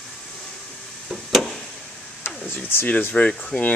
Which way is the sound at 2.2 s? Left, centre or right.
Left.